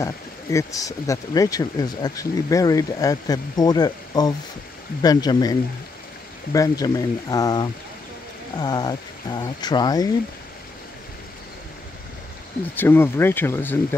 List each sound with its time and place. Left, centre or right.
0.0 s speech: centre
12.7 s speech: centre